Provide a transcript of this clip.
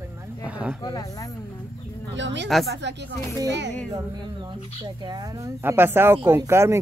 Ajá. Lo mismo pasó aquí con ustedes. Lo mismo, se quedaron. Ha pasado con Carmen.